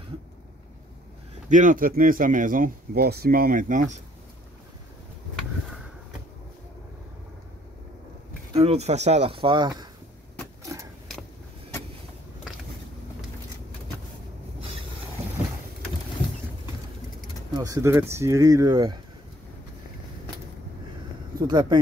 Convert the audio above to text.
Bien entretenir sa maison, voir s'il met en maintenance. Une autre façade à refaire. Alors, c'est de retirer là, toute la peinture.